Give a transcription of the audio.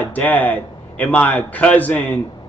Dad and my cousin.